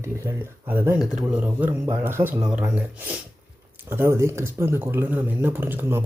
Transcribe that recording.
அதை தான் எங்கள் திருவள்ளுவர் அவங்க ரொம்ப அழகாக சொல்ல வர்றாங்க. அதாவது கிறிஸ்ப அந்த குறள்லேருந்து நம்ம என்ன புரிஞ்சுக்கணும்?